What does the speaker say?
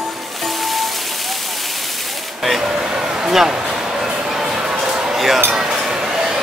Kenyang. Iya.